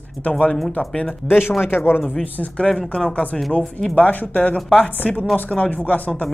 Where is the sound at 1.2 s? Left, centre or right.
Left.